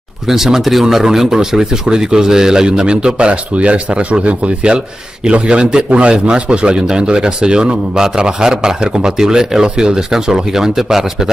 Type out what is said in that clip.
Pues bien, se ha mantenido una reunión con los servicios jurídicos del Ayuntamiento para estudiar esta resolución judicial y, lógicamente, una vez más, pues el Ayuntamiento de Castellón va a trabajar para hacer compatible el ocio y el descanso, lógicamente, para respetar.